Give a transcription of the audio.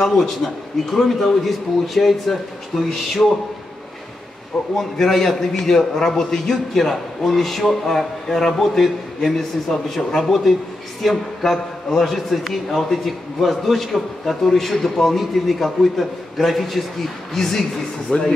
Позолочено. И кроме того, здесь получается, что еще он, вероятно, видя работы Юккера, он еще работает, я имею в виду Станислав Гончаров, работает с тем, как ложится тень вот этих гвоздочков, которые еще дополнительный какой-то графический язык здесь создают.